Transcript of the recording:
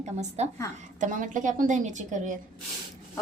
का मस्त. तर मग म्हटलं की आपण दही मिरची करूयात.